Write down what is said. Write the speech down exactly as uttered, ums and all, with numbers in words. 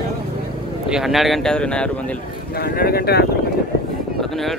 ಈಗ ಹನ್ನೆರಡು ಗಂಟೆ ಆದ್ರೆ ಇನ್ನೂ ಯಾರು ಬಂದಿಲ್ಲ. ಹನ್ನೆರಡು ಗಂಟೆ ಆದ್ರೂ. ಅದನ್ನ ಹೇಳ್ರಿ.